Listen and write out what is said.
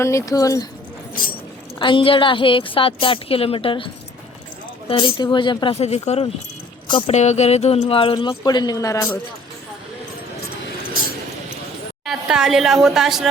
इथून अंजड आहे एक 7 ते 8 किलोमीटर. तर इथे भोजन प्रसादी करून, कपडे वगैरे धुवून वाळून मग पुढे निघणार आहोत. आता आलेलो आहोत आश्रम.